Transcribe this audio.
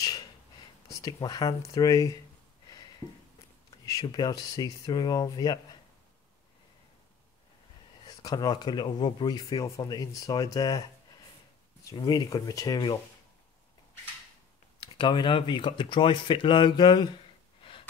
Stick my hand through. You should be able to see through of, yep. It's kind of like a little rubbery feel from the inside there. It's really good material. Going over, you've got the Dri-FIT logo.